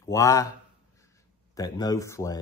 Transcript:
Why? That no flex.